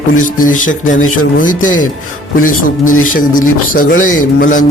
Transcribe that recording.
Police निरीक्षक Dnyaneshwar Mohite, police उपनिरीक्षक दिलीप सगळे, मलंग.